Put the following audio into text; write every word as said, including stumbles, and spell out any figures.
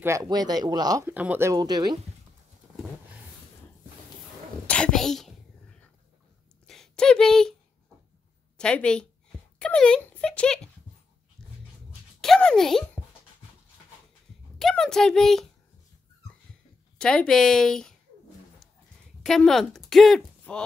Figure out where they all are and what they're all doing. Toby! Toby! Toby! Come on in, fetch it. Come on in. Come on, Toby. Toby. Come on. Good.